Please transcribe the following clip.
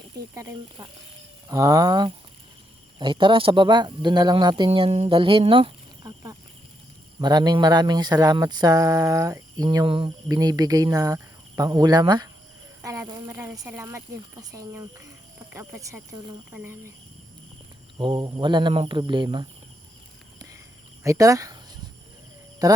Tita rin po. Ah. Ay tara sa baba, doon na lang natin yan dalhin, no? Opo. Maraming maraming salamat sa inyong binibigay na pangulam, ah. Maraming maraming salamat din po sa inyong pag-abot sa tulong po namin. Oh, wala namang problema. Ay tara.